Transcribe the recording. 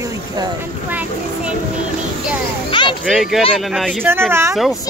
Really good. I'm practicing really good. Very good, Elena. You've skated so